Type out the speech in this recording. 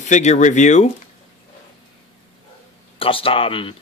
Figure review. Custom.